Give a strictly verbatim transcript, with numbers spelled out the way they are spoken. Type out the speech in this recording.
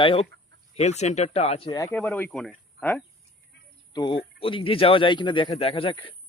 যাই হোক, হেলথ সেন্টারটা আছে একেবারে ওই কোণে। হ্যাঁ, তো ওদিক দিয়ে যাওয়া যায় কিনা দেখা দেখা যাক।